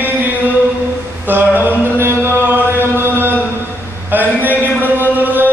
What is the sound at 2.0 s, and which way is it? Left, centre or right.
Chant, right.